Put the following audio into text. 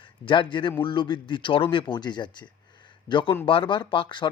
যার জেরে মূল্যবৃদ্ধি চরমে পৌঁছে যাচ্ছে। যখন বারবার পাক।